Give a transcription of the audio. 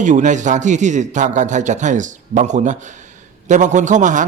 อยู่ในสถานที่ที่ทางการไทยจัดให้บางคนนะ แต่บางคนเข้ามาหา